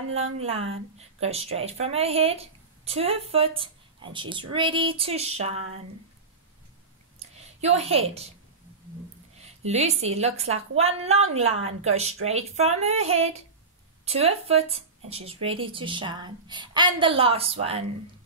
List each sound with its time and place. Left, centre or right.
0.4 s speech: centre
7.2 s a sound: centre
9.4 s a woman's voice: centre